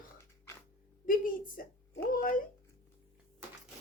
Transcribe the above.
Дивіться! Ой!